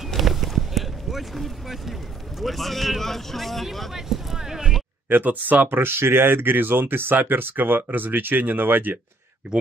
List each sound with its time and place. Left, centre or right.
0.1 s boat: centre
2.4 s speech: centre
3.9 s a sound: centre
5.1 s speech: right
5.7 s speech: right